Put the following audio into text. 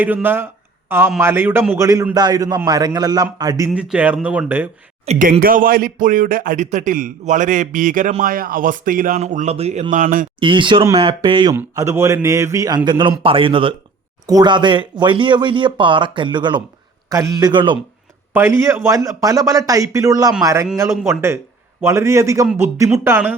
ഇരുന്ന ആ മലയുടെ മുകളിലുണ്ടായിരുന്ന മരങ്ങളെല്ലാം അടിഞ്ഞു ചേർന്നുകൊണ്ട് ഗംഗാവാലി പുഴയുടെ അടിത്തട്ടിൽ വളരെ ഭീകരമായ അവസ്ഥയിലാണ് ഉള്ളത് എന്നാണ് ഈശ്വർ മാൽപെയും അതുപോലെ നേവി അംഗങ്ങളും പറയുന്നത്. കൂടാതെ വലിയ വലിയ പാറക്കല്ലുകളും കല്ലുകളും പല പല ടൈപ്പിലുള്ള മരങ്ങളും കൊണ്ട് വളരെയധികം ബുദ്ധിമുട്ടാണ്.